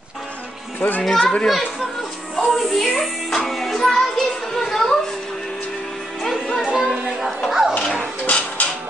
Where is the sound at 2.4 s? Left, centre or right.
Centre.